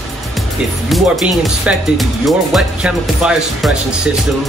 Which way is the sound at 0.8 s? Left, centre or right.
Centre.